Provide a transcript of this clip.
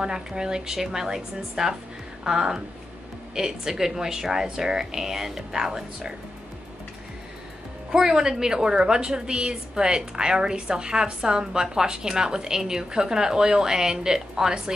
After I like shave my legs and stuff. It's a good moisturizer and balancer. Corey wanted me to order a bunch of these, but I already still have some, but Posh came out with a new coconut oil, and honestly,